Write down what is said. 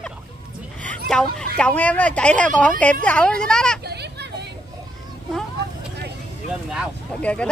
Chồng em nó chạy theo còn không kịp chứ với nó đó. Đi lên đường nào? Kìa.